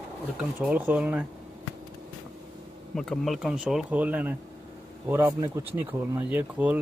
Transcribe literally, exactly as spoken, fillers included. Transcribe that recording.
और कंसोल खोलना है, मुकम्मल कंसोल खोल लेना है और आपने कुछ नहीं खोलना। ये खोल।